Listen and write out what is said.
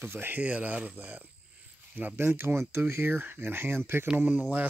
Of a head out of that. And I've been going through here and hand picking them in the last